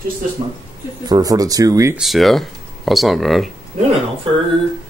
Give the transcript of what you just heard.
Just this month. For the 2 weeks, yeah? That's not bad. No. For